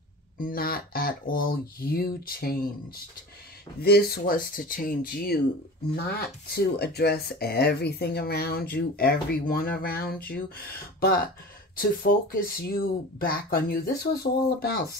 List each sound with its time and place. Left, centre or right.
0.4 s speech: left
3.8 s speech: left